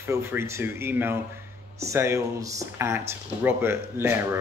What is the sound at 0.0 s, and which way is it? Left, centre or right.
Speech, centre.